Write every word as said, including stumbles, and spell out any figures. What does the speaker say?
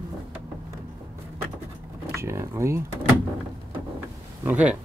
Gently. Okay.